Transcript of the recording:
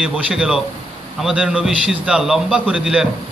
বসে গেল। আমাদের নবী সিজদা লম্বা করে দিলেন।